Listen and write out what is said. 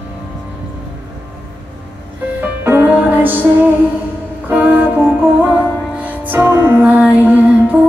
我爱谁，跨不过，从来也不。